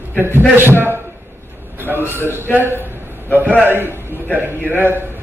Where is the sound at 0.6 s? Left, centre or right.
Right.